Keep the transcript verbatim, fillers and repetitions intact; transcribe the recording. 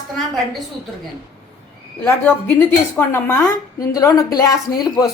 రండి సూతురు కానీ. ఇలాంటి ఒక గిన్నె తీసుకోండి అమ్మా. ఇందులో ఒక గ్లాస్ నీళ్ళు పోసు.